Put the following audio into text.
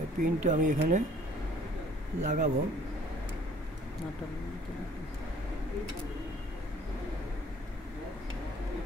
পিনটা আমি এখানে লাগাবো।